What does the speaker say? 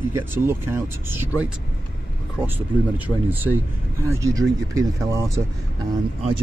You get to look out straight across the blue Mediterranean Sea as you drink your pina colada, and I